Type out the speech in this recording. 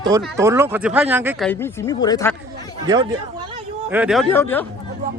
โตนลงขอสิพายางไกลๆมีสิมีผู้ใดทัก เดี๋ยวเดี๋ยว เออเดี๋ยวเดี๋ยวเดี๋ยว